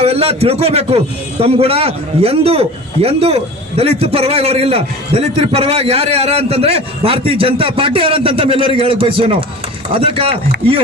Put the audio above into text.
ನಾವೆಲ್ಲ ತಿಳ್ಕೋಬೇಕು. ತಮ್ಮ ಕೂಡ ಎಂದು ಎಂದು ದಲಿತ ಪರವಾಗಿ ಅವರಿಲ್ಲ. ದಲಿತರ ಪರವಾಗಿ ಯಾರು ಯಾರ ಅಂತಂದ್ರೆ ಭಾರತೀಯ ಜನತಾ ಪಾರ್ಟಿ ಯಾರು ಅಂತ ತಮ್ಮೆಲ್ಲರಿಗೆ ಹೇಳಕ್ ಬಯಸುವ ನಾವು. ಅದಕ್ಕೆ ಈ.